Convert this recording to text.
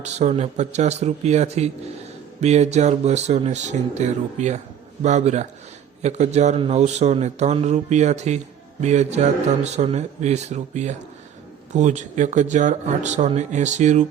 850 રૂપિયાથી 2270 રૂપિયા. બાબરા 1903 રૂપિયાથી 2320 રૂપિયા. ભુજ 1880.